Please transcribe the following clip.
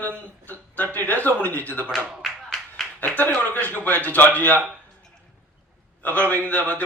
30 டேஸில் முடிஞ்சிச்சு இந்த படம். எத்தனை லொக்கேஷனுக்கு போயாச்சு, ஜார்ஜியா, அப்புறம் இந்த மத்திய.